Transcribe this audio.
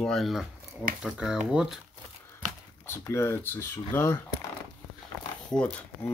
Визуально вот такая вот. Цепляется сюда. Ход у